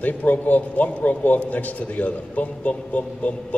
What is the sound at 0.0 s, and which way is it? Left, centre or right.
A man's voice, left.